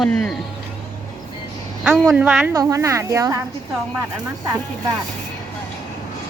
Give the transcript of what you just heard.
องุ่นหวานบ่หัวหน้าเดียว 32 บาท อันนั้น 30 บาท